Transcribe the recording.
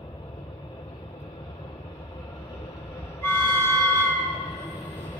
(no speech)